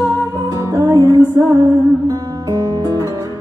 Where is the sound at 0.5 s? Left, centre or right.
Right.